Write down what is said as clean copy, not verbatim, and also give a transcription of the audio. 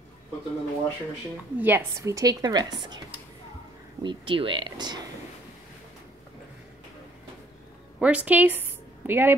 Put them in the washing machine? Yes, we take the risk. We do it. Worst case, we got a